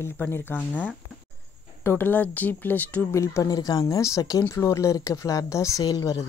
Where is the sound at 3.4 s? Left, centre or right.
Left.